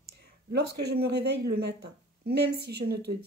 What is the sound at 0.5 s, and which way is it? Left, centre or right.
Speech, right.